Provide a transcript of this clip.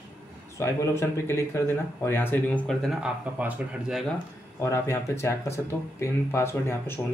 Swipe वाले option पे click कर देना और यहाँ से रिमूव कर देना, आपका पासवर्ड हट जाएगा। और आप यहाँ पे चेक कर सकते हो पिन पासवर्ड यहाँ पे शो।